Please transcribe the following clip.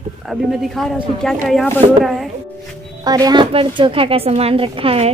अभी मैं दिखा रहा हूँ कि क्या क्या यहाँ पर हो रहा है। और यहाँ पर चोखा का सामान रखा है।